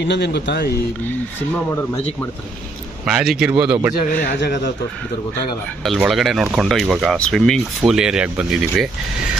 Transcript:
ಇನ್ನೊಂದೇನು ಗೊತ್ತಾ, ಈ ಸಿನಿಮಾ ಮಾಡೋರು ಮ್ಯಾಜಿಕ್ ಮಾಡ್ತಾರೆ. ಮ್ಯಾಜಿಕ್ ಇರ್ಬೋದು, ಬಟ್ ಆ ಜಾಗದ ತೋರಿಸ್ಬಿಡ್ತಾರೆ, ಗೊತ್ತಾಗಲ್ಲ. ಅಲ್ಲಿ ಒಳಗಡೆ ನೋಡಿಕೊಂಡು ಇವಾಗ ಸ್ವಿಮ್ಮಿಂಗ್ ಪೂಲ್ ಏರಿಯಾಗೆ ಬಂದಿದ್ದೀವಿ.